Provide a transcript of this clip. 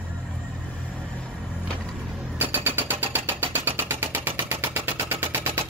(no speech)